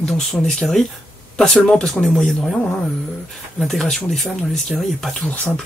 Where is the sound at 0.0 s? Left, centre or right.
Centre.